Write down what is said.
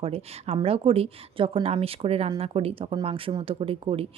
করে, আমরাও করি, যখন আমিষ করে রান্না করি তখন মাংসের মতো করে করি।